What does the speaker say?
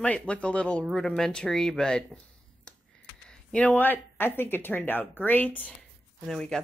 Might look a little rudimentary, but you know what? I think it turned out great. And then we got